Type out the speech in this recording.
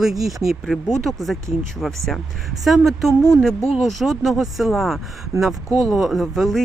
Їхній прибуток закінчувався. Саме тому не було жодного села навколо.